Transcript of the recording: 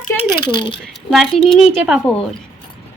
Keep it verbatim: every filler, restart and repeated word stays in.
এই দেখো, বাটি নিয়ে নিয়েছে পাঁপড়।